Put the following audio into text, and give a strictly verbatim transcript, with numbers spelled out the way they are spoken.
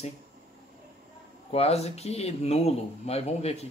Hein? Quase que nulo, mas vamos ver aqui.